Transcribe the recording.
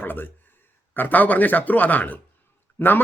ഉള്ളത്. കർത്താവ് പറഞ്ഞ ശത്രു അതാണ്.